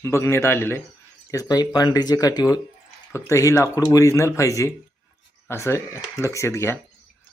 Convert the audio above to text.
बघण्यात आलेलं आहे. त्याच पाहिजे पांढरीच्या काठीवर फक्त ही लाकूड ओरिजिनल पाहिजे असं लक्षात घ्या.